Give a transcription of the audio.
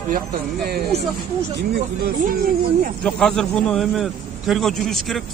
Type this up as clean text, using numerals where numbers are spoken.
Биякта эмне, кимдин күнөөсү? Жок, азыр буну эми тергөө жүргүзүш керек.